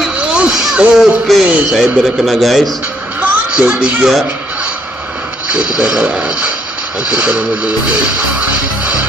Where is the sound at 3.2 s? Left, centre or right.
Right.